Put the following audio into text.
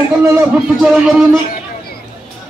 సెకండ్లలో పూర్తి చేయడం జరిగింది.